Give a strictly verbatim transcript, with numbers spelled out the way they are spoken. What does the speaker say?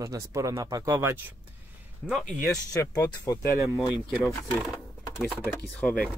Można sporo napakować. No i jeszcze pod fotelem moim kierowcy jest tu taki schowek.